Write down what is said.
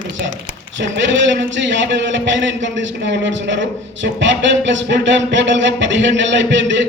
Sir. So 3,000 నుంచి 50,000 పైన income తీసుకునే వాళ్ళు ఉన్నారు. So part time plus full time total గా 17 నెలలు అయిపోయింది.